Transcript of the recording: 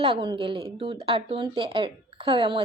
लागून गेले. दूध आटून ते खव्यामध्ये.